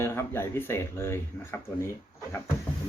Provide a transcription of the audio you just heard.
นะครับใหญ่พิเศษเลยนะครับ ตัวนี้นะครับ